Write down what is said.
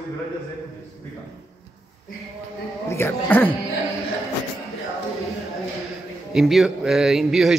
Um grande exemplo disso. Obrigado. Obrigado. In